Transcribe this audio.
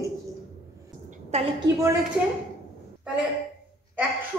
দেখি। তাহলে কি বলেছে? তাহলে 100।